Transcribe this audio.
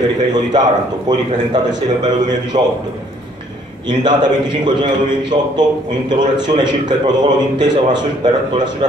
Periferico di Taranto, poi ripresentata il 6 febbraio 2018. In data 25 gennaio 2018 un'interrogazione circa il protocollo d'intesa con l'associazione.